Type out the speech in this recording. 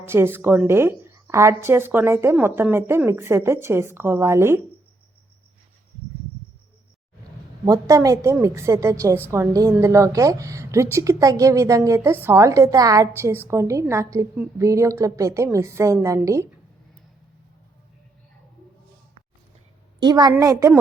చేసుకోండి. యాడ్ చేసుకొని అయితే మొత్తం అయితే మిక్స్ అయితే చేసుకోవాలి. మొత్తం అయితే మిక్స్ అయితే చేసుకోండి. ఇందులోకే రుచికి తగ్గే విధంగా అయితే సాల్ట్ అయితే యాడ్ చేసుకోండి. నా వీడియో క్లిప్ అయితే మిస్ అయిందండి. ఇవన్నీ అయితే.